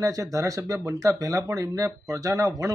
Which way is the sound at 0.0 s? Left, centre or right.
Right.